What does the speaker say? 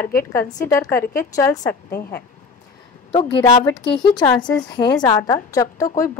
Target consider करके चल सकते हैं। तो गिरावट के ही चांसेस हैं ज़्यादा, जब तक कोई।